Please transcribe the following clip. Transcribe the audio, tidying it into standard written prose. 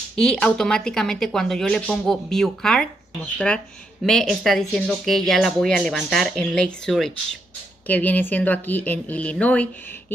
Y automáticamente cuando yo le pongo View Card, mostrar, me está diciendo que ya la voy a levantar en Lake Zurich, que viene siendo aquí en Illinois.